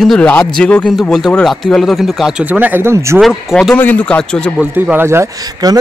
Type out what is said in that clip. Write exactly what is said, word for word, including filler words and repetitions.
কিন্তু রাত জেগেও কিন্তু বলতে পারো রাত্রিবেলাতেও কিন্তু কাজ চলছে, মানে একদম জোর কদমে কিন্তু কাজ চলছে বলতেই পারা যায়। কেননা।